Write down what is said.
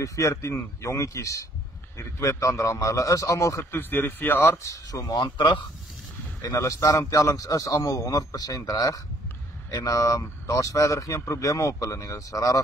14 jongetjies, hierdie twee tandramme. Hulle is almal getoets deur die veearts so 'n maand terug en hulle spermtellings is almal 100% reg. En daar's verder geen probleme op hulle nie. Dit is regtig.